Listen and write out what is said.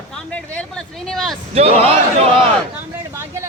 Comrade Velpula Srinivas. Johar Johar. Comrade Bhagyala.